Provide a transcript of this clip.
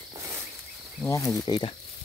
Nhát hay gì kỳ ta.